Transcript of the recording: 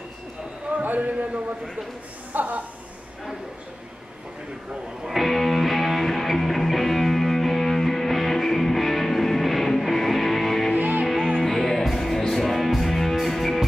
I don't even know what is that. Yeah, that's right.